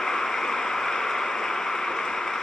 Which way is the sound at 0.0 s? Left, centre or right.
Centre.